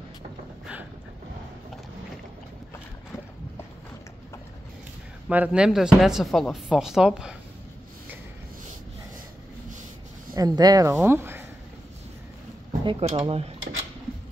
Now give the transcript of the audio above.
Mar it nimt dus net safolle focht op. En dêrom, ik wat alle.